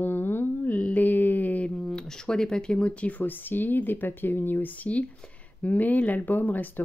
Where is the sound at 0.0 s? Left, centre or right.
Left.